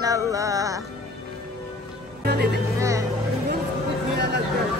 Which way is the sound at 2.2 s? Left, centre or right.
Right.